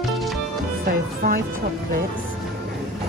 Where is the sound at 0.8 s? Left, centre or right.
Right.